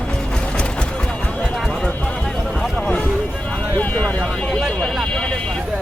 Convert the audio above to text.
বুঝতে পারি, আপনি বুঝতে পারেন।